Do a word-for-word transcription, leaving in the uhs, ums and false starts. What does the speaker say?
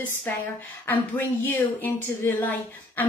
Despair and bring you into the light and